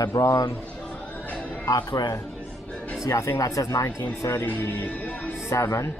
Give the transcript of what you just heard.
Hebron, Acre. See, I think that says 1937.